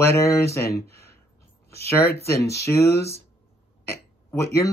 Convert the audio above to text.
Sweaters and shirts and shoes. What you're